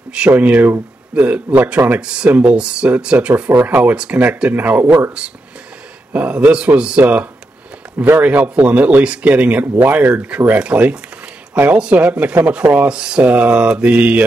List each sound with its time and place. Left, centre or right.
0.4 s a man's voice: right
3.5 s a man's voice: right
6.1 s a man's voice: centre